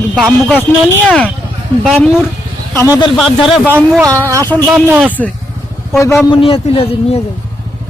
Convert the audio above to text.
Bamboo গাছ না নিয়ে বাম্বুর আমাদের বাজারে বাম্বু, আসল বাম্বু আছে, ওই বাম্বু নিয়ে তুলে নিয়ে যাই।